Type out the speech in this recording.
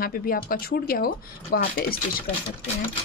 पे भी आपका छूट गया हो वहाँ पे स्टिच कर सकते हैं।